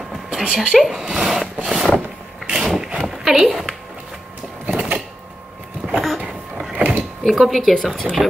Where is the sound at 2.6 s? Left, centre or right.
Centre.